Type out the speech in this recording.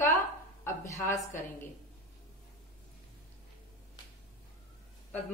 का अभ्यास करेंगे।